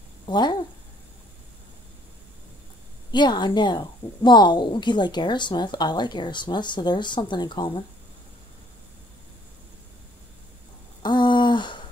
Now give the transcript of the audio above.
What? Yeah, I know. Well, you like Aerosmith. I like Aerosmith, so there's something in common.